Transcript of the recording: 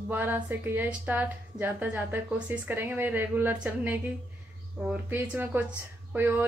12 से किया स्टार्ट, जाता जाता कोशिश करेंगे भाई रेगुलर चलने की। और बीच में कुछ कोई और।